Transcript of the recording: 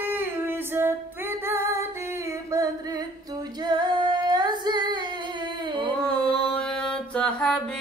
وزاد ودادي بدر الدجى يا زين. يا حبيبي.